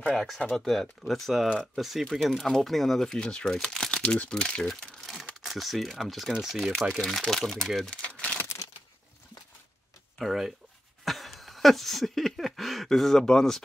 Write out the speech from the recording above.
Packs. How about that? Let's see if we can. I'm opening another Fusion Strike loose booster to see. I'm just gonna see if I can pull something good. All right. Let's see. This is a bonus.